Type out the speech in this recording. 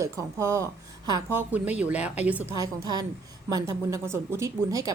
ดของพ่อ หากพ่อคุณไม่อยู่แล้วอายุสุดท้ายของท่าน มันทำบุญทำกุศลอุทิศบุญให้กับ